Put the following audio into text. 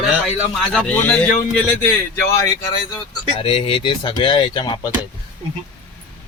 पहिला माझा फोनच घेऊन गेले ते, जेव्हा हे करायचं होतं. अरे, हे ते सगळ्या याच्या मापात आहेत.